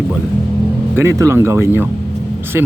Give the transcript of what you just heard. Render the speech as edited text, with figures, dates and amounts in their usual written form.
Ganito lang gawin nyo.